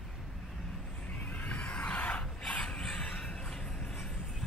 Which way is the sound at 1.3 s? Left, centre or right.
Left.